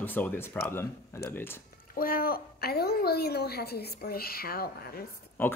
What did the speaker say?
To solve this problem a little bit. Well, I don't really know how to explain how I'm.